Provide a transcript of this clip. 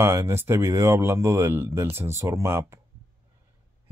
En este video hablando del sensor MAP.